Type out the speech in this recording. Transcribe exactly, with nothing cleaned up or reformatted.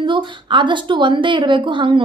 ಆದಷ್ಟು ಒಂದೇ ಇರಬೇಕು, ಹಂಗೆ.